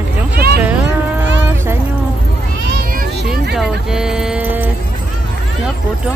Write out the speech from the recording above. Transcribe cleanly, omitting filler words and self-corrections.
Chúng sắp tới sẽ nhu xin đầu chứ nó bố.